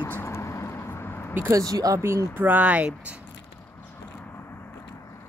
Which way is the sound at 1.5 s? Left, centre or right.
Right.